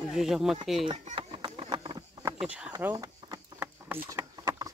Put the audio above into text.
بجوج هما كيتشحروا.